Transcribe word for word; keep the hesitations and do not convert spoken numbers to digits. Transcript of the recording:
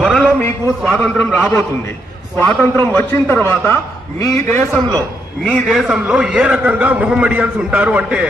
త్వరలో మీకు స్వాతంత్రం రాబోతుంది. స్వాతంత్రం వచ్చిన తర్వాత మీ దేశంలో మీ దేశంలో ఏ రకంగా మొహమ్మడియన్స్ ఉంటారు అంటే.